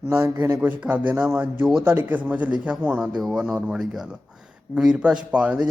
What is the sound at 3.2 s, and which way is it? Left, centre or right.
A man's voice, centre.